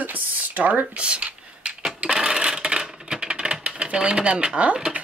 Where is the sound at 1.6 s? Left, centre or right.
Right.